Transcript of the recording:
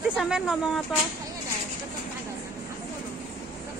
Sampean ngomong apa?